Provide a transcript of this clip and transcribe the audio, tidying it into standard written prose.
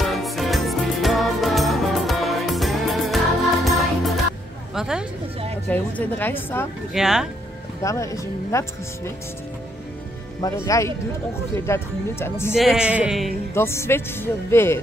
Wat hè? Oké, we moeten in de rij staan. Ja? Bella is er net geswitcht. Maar de rij duurt ongeveer 30 minuten en dan switchen ze weer.